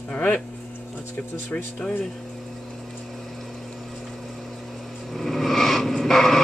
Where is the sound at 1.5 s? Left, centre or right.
Left.